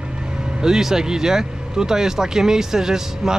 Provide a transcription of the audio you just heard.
Lisek idzie. Tutaj jest takie miejsce, że ma